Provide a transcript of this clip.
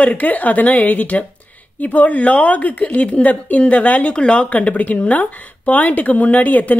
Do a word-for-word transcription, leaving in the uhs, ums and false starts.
இருக்குது, அதை நான் எழுதிட்டேன். இப்போது லாகுக்கு இந்த இந்த வேல்யூக்கு லாக் கண்டுபிடிக்கணும்னா பாயிண்ட்டுக்கு முன்னாடி எத்தனை?